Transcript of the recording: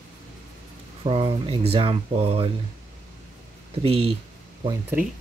From example 3.3.